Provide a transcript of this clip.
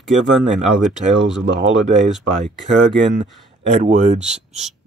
Given in Other Tales of the Holidays by Kergin, Edwards,